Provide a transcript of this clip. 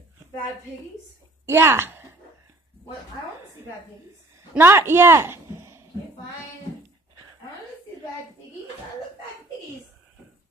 Bad Piggies? Yeah. What? I want to see Bad Piggies. Not yet. Okay, fine. I want to see Bad Piggies. I love Bad Piggies.